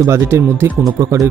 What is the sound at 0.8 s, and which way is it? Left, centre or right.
Speech, right.